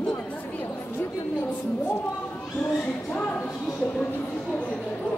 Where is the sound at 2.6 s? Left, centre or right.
Left.